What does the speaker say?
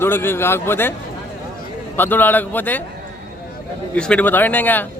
దూడకి కాకపోతే పద్దుడు ఆడకపోతే ఇడిచిపెట్టిపోతావు ఇంకా.